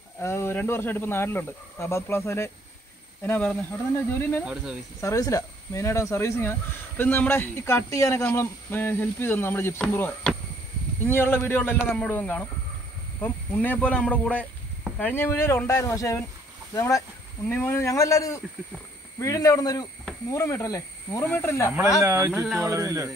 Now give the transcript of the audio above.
2 വർഷമായിട്ട് ഇപ്പം നാട്ടിലുണ്ട്. അബാദ് പ്ലാസയിലെ എന്നാ പറഞ്ഞത്, അവിടെ തന്നെ ജോലി തന്നെ സർവീസിലാണ്, മെയിനായിട്ട് സർവീസിങ്ങാണ്. അപ്പം ഇന്ന് നമ്മുടെ ഈ കട്ട് ചെയ്യാനൊക്കെ നമ്മൾ ഹെൽപ്പ് ചെയ്ത് തന്നു നമ്മുടെ ജിപ്സം ബ്രോ. ഇനിയുള്ള വീഡിയോകളെല്ലാം നമ്മുടെ കൂടെ കാണും. അപ്പം ഉണ്ണിയെ പോലെ നമ്മുടെ കൂടെ കഴിഞ്ഞ വീഡിയോയിൽ ഉണ്ടായിരുന്നു. പക്ഷേ അവൻ നമ്മുടെ ഉണ്ണിമോന് ഞങ്ങളെല്ലാവരും വീടിന്റെ അവിടെ നിന്നൊരു 100 മീറ്റർ അല്ലേ, 100 മീറ്റർ ഇല്ല.